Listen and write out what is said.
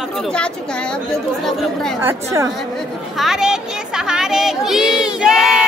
जा चुका है, अब जो दूसरा ग्रुप रहे। अच्छा। हारे के सहारे की जय।